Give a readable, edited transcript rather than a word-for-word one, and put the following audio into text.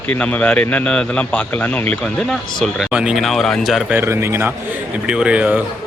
நம்ம வேறு என்னென்ன இதெல்லாம் பார்க்கலான்னு உங்களுக்கு வந்து நான் சொல்கிறேன். வந்தீங்கன்னா ஒரு 5-6 பேர் இருந்தீங்கன்னா இப்படி ஒரு